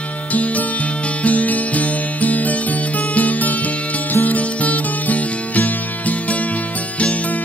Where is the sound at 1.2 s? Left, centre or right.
Left.